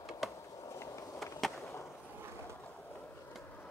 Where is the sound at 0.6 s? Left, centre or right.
Left.